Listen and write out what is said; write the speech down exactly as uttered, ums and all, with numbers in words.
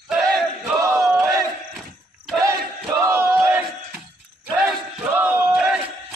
Back, go back, back, go back, back, go back.